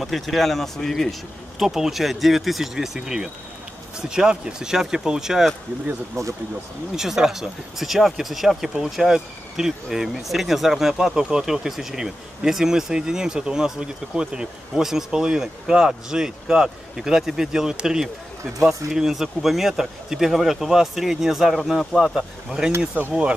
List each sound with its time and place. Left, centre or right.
0.0 s speech: centre
1.6 s speech: centre
6.2 s speech: right
7.0 s speech: centre
23.0 s speech: right